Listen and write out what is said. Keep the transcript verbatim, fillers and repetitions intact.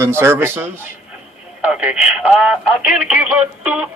And services. Okay. Uh, I can give uh, two.